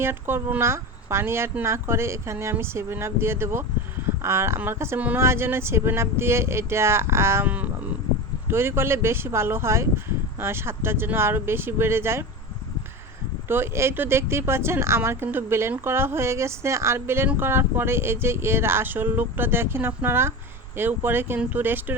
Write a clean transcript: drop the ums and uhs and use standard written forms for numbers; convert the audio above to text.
Add করব না, পানি অ্যাড না করে এখানে আমি 7 আপ দিয়ে দেবো। আর আমার কাছে মনে হয় যেন 7 আপ দিয়ে এটা তৈরি করলে বেশি ভালো হয়, স্বাদটার জন্য আরও বেশি বেড়ে যায়। তো এই তো দেখতেই পাচ্ছেন আমার কিন্তু ব্লেন্ড করা হয়ে গেছে। আর ব্লেন্ড করার পরে এই যে এর আসল লুকটা দেখেন আপনারা, এর উপরে কিন্তু রেস্টুরেন্ট।